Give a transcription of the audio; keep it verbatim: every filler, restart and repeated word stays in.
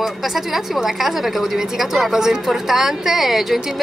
Passati un attimo da casa perché avevo dimenticato una cosa importante e gentilmente.